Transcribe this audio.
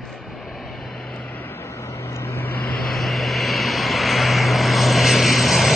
(no speech)